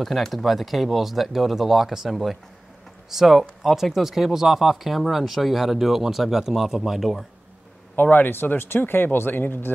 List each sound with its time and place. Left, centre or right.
0.0 s speech: centre
7.9 s speech: left